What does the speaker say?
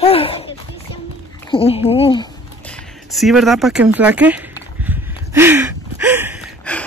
Sí, ¿verdad? Para que enflaque.